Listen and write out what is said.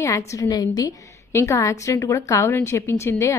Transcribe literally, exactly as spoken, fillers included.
Accident అయింది, ఇంకా accident కూడా కావాలని చెప్పించిందే.